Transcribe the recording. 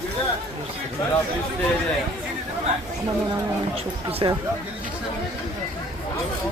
100 liraymış. Aman aman aman, çok güzel.